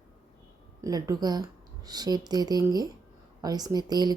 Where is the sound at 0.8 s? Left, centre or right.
Centre.